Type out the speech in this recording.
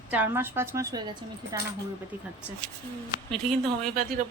4 মাস 5 মাস হয়ে গেছে মিঠি টানা হোমিওপ্যাথি খাচ্ছে। মিঠি কিন্তু হোমিওপ্যাথির।